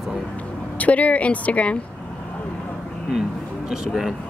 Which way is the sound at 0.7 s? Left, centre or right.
Left.